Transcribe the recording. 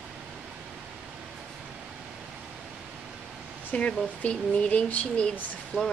See her little feet kneading? She kneads the floor.